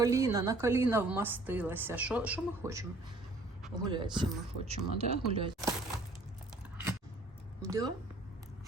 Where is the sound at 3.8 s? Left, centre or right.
Centre.